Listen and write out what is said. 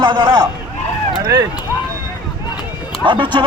లాగారా? అటు చివరి.